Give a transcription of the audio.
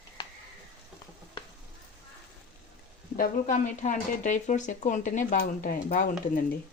Double ka meetha అంటే dry fruits ఎక్కువ ఉంటేనే బాగుంటుందండి.